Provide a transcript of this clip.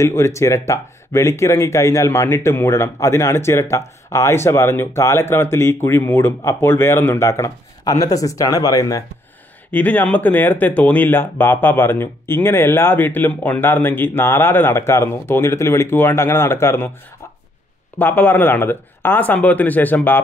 ഒരു ചിരട്ട. വെളിക്കിറങ്ങിക്കഴിഞ്ഞാൽ മണ്ണിട്ട് മൂടണം, അതിനാണ് ചിരട്ട. ആയിഷ പറഞ്ഞു, കാലക്രമത്തിൽ ഈ കുഴി മൂടും, അപ്പോൾ വേറൊന്നുണ്ടാക്കണം. അന്നത്തെ സിസ്റ്റാണ് പറയുന്നത്. ഇത് ഞമ്മക്ക് നേരത്തെ തോന്നിയില്ല, ബാപ്പ പറഞ്ഞു. ഇങ്ങനെ എല്ലാ വീട്ടിലും ഉണ്ടായിരുന്നെങ്കിൽ നാറാതെ നടക്കാറുന്നു, തോന്നിയിടത്തിൽ വെളിക്കുവാണ്ട് അങ്ങനെ നടക്കാറുന്നു. ബാപ്പ പറഞ്ഞതാണത്. ആ സംഭവത്തിന് ശേഷം.